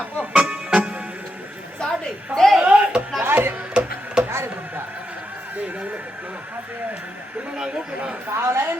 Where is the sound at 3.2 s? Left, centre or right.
Right.